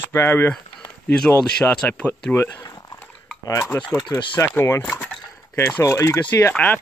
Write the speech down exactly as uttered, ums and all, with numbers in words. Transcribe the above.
Barrier. These are all the shots I put through it. All right, let's go to the second one. Okay, so you can see after.